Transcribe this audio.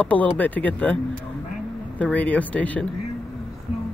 Up a little bit to get the radio station.